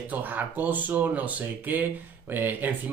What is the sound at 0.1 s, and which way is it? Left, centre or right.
Speech, right.